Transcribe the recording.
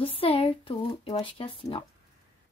Tudo certo. Eu acho que é assim, ó.